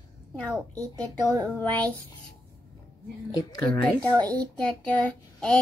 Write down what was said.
Now eat the rice. Eat ka rice? Eat the.